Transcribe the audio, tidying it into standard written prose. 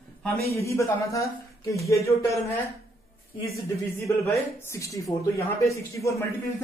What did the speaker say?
हमें यही बताना था कि ये जो टर्म है is divisible by 64। तो यहाँ पे 64 मल्टीपल।